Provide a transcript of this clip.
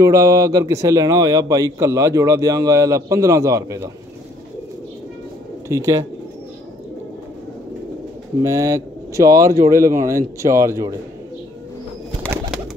جوڑا اگر کسے لینا ہویا بھائی، کلا جوڑا دیاں گا ایہہ 15,000 روپے دا، ٹھیک اے۔ میں چار جوڑے لگانے، چار جوڑے۔